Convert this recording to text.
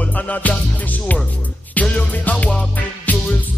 And I that me sure. Tell you me I walk with jewels.